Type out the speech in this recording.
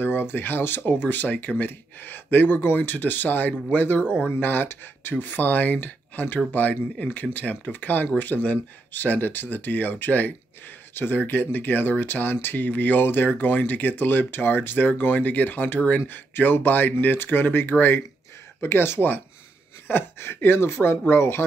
Of the House Oversight Committee. They were going to decide whether or not to find Hunter Biden in contempt of Congress and then send it to the DOJ. So they're getting together. It's on TV. Oh, they're going to get the libtards. They're going to get Hunter and Joe Biden. It's going to be great. But guess what? In the front row,